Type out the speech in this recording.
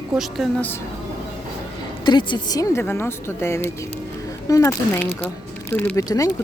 Коштує у нас 37,99. Ну, вона тоненька. Хто любить тоненьку,